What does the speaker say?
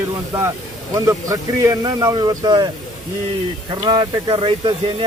ಇರುವಂತ ಒಂದು ಪ್ರಕ್ರಿಯೆಯನ್ನು ನಾವು ಇವತ್ತು ಈ ಕರ್ನಾಟಕ ರೈತ ಸೇನೆ.